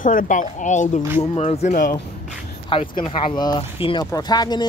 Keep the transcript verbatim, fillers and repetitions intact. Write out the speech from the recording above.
Heard about all the rumors, you know, how it's gonna have a female protagonist.